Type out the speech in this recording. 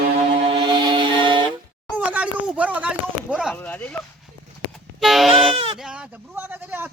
હું વગાડી દઉં, ઉભો રહો, વગાડી દઉં, ઉભો રહો. અરે આ જબરું વાગે છે લે આ.